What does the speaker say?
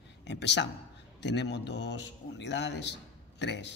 Empezamos. Tenemos 2 unidades, 3.